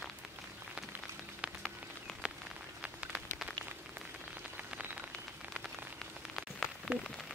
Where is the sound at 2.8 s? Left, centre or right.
Centre.